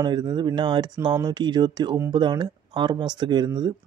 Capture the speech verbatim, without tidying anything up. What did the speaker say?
വരുന്നത്. പിന്നെ ആയിരത്തി നാനൂറ്റി ഇരുപത്തി ഒമ്പതാണ് ആറ് മാസത്തേക്ക് വരുന്നത്.